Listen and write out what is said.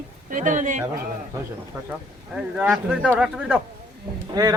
রাষ্ট্রপতি দাও, রাষ্ট্রপতি দাও।